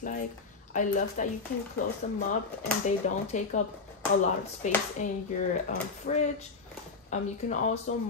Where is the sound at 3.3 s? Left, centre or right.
Centre.